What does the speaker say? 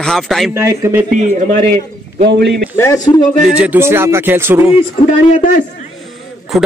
Half time. नायक committee हमारे गौली में match शुरू हो गया। लीजिए दूसरे हाफ का खेल शुरू। खुडानिया 10।